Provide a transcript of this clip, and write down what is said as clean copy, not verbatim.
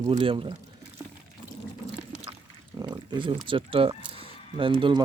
বলি আমরা। এই যে হচ্ছে একটা নাইন্দল।